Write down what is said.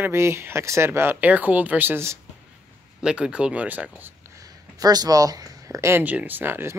Going to be, like I said, about air-cooled versus liquid-cooled motorcycles. First of all, or engines, not just